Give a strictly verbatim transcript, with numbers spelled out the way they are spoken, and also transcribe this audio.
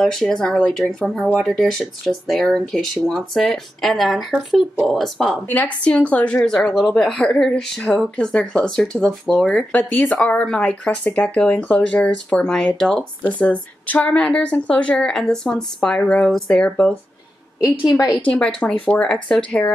She doesn't really drink from her water dish. It's just there in case she wants it. And then her food bowl as well. The next two enclosures are a little bit harder to show because they're closer to the floor, but these are my crested gecko enclosures for my adults. This is Charmander's enclosure and this one's Spyro's. They are both eighteen by eighteen by twenty-four Exoterra.